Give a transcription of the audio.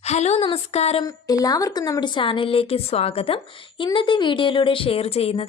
Hello നമസ്കാരം, എല്ലാവർക്കും നമ്മുടെ ചാനലിലേക്ക് സ്വാഗതം. ഇന്നത്തെ വീഡിയോയിലൂടെ ഷെയർ ചെയ്യുന്നത്